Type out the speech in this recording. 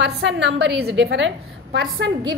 Person number is different. Person.